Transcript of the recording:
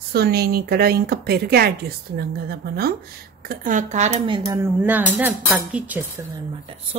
So నేను ఇక్కడ ఇంకా పెరుగు యాడ్ చేస్తున్నాం కదా మనం, కారం ఏదైనా ఉన్నా కానీ అది తగ్గించేస్తుంది అనమాట. సో.